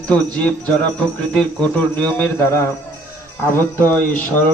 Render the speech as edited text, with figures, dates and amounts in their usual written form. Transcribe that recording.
জীব জরা প্রকৃতির কঠোর নিয়মের দ্বারা আবদ্ধ এই সরল।